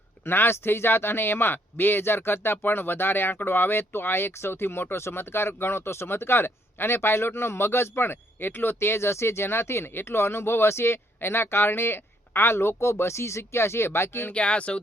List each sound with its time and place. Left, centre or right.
0.3 s speech: left
14.3 s speech: centre